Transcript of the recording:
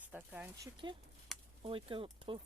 Стаканчики. Ой,